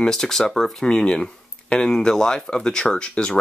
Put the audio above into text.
Mystic Supper of Communion, and in the life of the Church is